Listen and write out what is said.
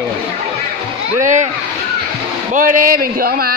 Đi đi. Bơi đi, bình thường mà.